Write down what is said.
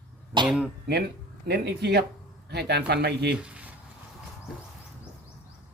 เน้น เน้นเน้นอีกทีครับ ให้อาจารย์ฟันมาอีกที